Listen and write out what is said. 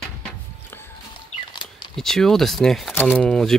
一応ですね、自